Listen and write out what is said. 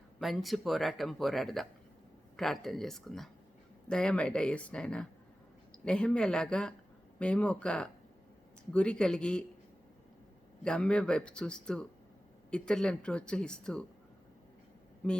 మంచి పోరాటం పోరాడదాం. ప్రార్థన చేసుకుందాం. దయమైడ యేసునాయన, నెహెమ్యాలాగా మేము ఒక గురి కలిగి గమ్యం వైపు చూస్తూ ఇతరులను ప్రోత్సహిస్తూ మీ